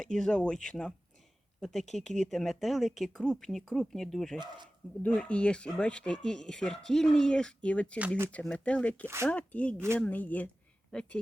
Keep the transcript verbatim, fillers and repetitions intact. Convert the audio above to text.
І заочно. Отакі квіти метелики, крупні, крупні дуже. Дуже і є, і бачите, і фертильні є, і оці, дивіться, метелики офігенні є.